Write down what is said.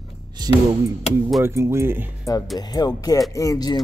See what we working with. Have the Hellcat engine.